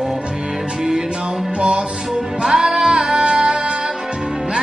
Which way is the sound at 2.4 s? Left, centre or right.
Centre.